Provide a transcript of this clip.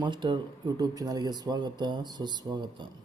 Master YouTube ಚಾನಲ್ಗೆ ಸ್ವಾಗತ, ಸುಸ್ವಾಗತ.